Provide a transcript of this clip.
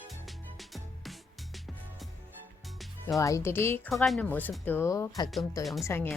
이 아이들이 커가는 모습도 가끔 또 영상에